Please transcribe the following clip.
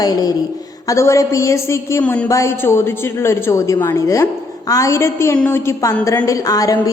വയലേരി. അതുപോലെ PSCക്ക് മുൻപായി ചോദിച്ചിട്ടുള്ള ഒരു ചോദ്യമാണിത്. 1812 ആരംഭിച്ച